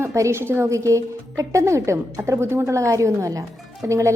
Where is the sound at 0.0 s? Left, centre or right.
Right.